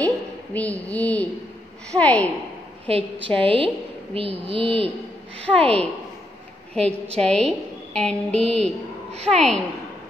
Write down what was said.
V E hive. H I V E hive. H I N D hind.